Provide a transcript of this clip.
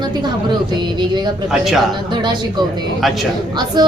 ती घाबरवते, वेगवेगळ्या प्रकारे त्यांना धडा शिकवते. असं.